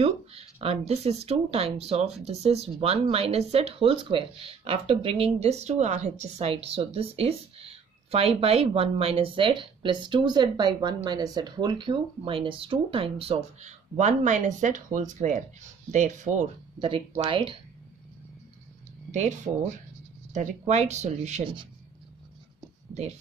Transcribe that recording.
And this is 2 times of, this is 1 minus z whole square. After bringing this to RHS side, so this is 5 by 1 minus z plus 2z by 1 minus z whole cube minus 2 times of 1 minus z whole square. Therefore, the required solution.